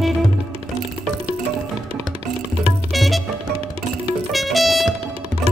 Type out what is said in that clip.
(no speech)